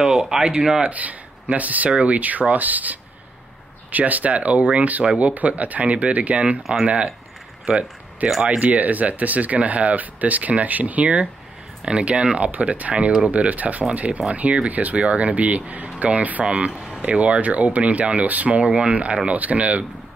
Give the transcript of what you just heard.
So I do not necessarily trust just that O-ring, so I will put a tiny bit again on that, but the idea is that this is going to have this connection here, and again, I'll put a tiny little bit of Teflon tape on here because we are going to be going from a larger opening down to a smaller one. I don't know, it's going to